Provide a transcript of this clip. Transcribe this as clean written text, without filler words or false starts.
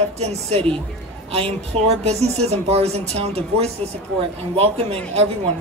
Sefton City. I implore businesses and bars in town to voice their support and welcoming everyone.